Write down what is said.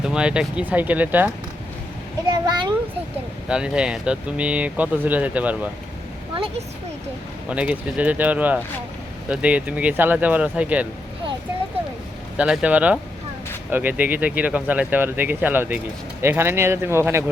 তোমার এটা কি সাইকেল এটা? এটা running cycle. Running cycle. তো তুমি কত দূরে যেতে পারবা? অনেক স্পিডে। অনেক স্পিডে যেতে পারবা? হ্যাঁ। তো দেখি তুমি কি চালাতে পারো সাইকেল? হ্যাঁ, চালাতে পারি। চালাইতে পারো? হ্যাঁ। ওকে, দেখি তো কিরকম চালাইতে পারো, দেখি চালাও দেখি। এখানে নিয়ে যাও তুমি ওখানে।